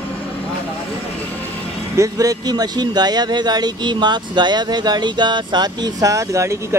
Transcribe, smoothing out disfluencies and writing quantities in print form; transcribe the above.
Disc brake की machine गायब है गाड़ी की, मास्क गायब है गाड़ी का, साथ ही साथ गाड़ी की।